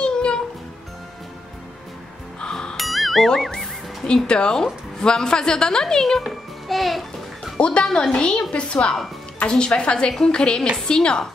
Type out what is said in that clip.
Ops. Então, vamos fazer o Danoninho. É. O Danoninho, pessoal, a gente vai fazer com creme assim, ó.